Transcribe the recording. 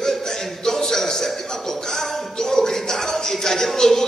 Entonces a la séptima tocaron, todos gritaron y cayeron los muros.